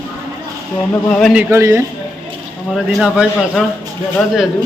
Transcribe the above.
તો અમે પણ હવે નીકળીએ. અમારા દીનાભાઈ પાછળ બેઠા છે હજુ.